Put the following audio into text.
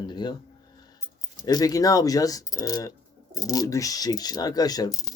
Peki ne yapacağız bu dış çiçek için? Arkadaşlar,